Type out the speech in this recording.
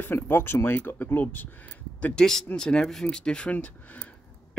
Different boxing where you've got the gloves. The distance and everything's different.